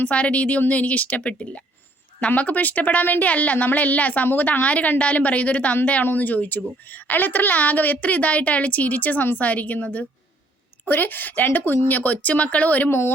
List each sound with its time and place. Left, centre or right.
0.0 s a woman's voice: left
12.9 s speech: left